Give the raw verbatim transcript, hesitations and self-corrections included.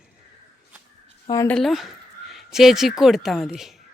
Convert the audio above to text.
വേണ്ടല്ലോ, ചേച്ചിക്ക് കൊടുത്താൽ മതി.